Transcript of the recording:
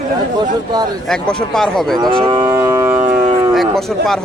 এক বছর পার হবে দর্শক, এক বছর পার।